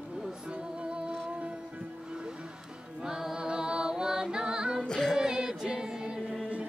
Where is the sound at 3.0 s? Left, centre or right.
Centre.